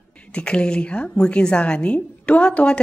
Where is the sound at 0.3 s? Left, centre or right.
Left.